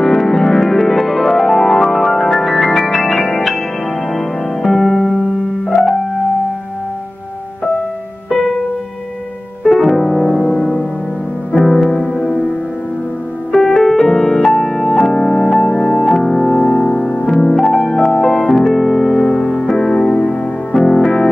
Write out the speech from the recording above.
(no speech)